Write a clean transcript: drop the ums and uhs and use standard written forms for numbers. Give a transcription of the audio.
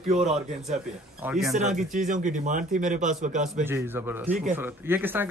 Pure organza पे। इस तरह की चीजों की डिमांड थी मेरे पास वकास भाई। जी जबरदस्त, ठीक है। ये किस तरह?